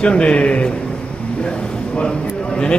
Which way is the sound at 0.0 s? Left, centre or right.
Left.